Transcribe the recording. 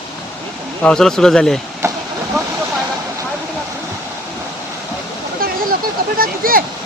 पावसाला सुरुवात झाली आहे.